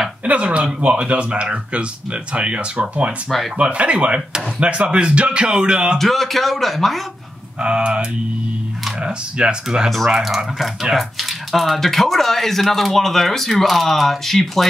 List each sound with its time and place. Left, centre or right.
0.2 s speech: right
5.9 s speech: centre
7.6 s speech: right
9.8 s speech: centre